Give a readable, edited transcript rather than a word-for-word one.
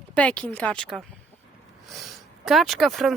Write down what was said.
Pekin kaczka. Kaczka.